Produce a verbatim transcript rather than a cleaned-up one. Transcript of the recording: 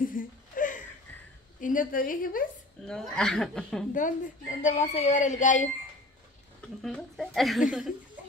¿Y no te dije, pues? No. ¿Dónde? ¿Dónde vas a llevar el gallo? No sé.